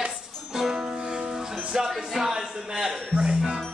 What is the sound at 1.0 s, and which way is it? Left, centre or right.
Music, right.